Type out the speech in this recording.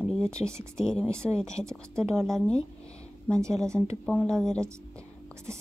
हामीले यो 360 हेऱ्यौँ। यसो हेर्दाखेरि चाहिँ कस्तो डर लाग्ने है, मान्छेहरूलाई झन् टुप्पोमा लगेर कस्तो।